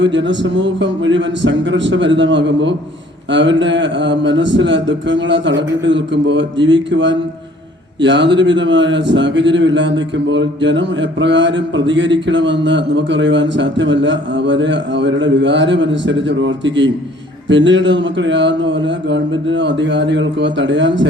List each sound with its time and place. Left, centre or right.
0.0 s speech: right